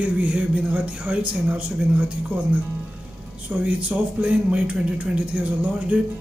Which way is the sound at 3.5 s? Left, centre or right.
Right.